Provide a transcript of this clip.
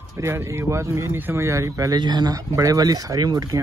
और यार एक बात मुझे नहीं समझ आ रही, पहले जो है ना बड़े वाली सारी मुर्गियाँ।